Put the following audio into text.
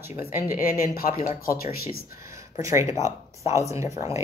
She was, and in popular culture, she's portrayed about 1,000 different ways.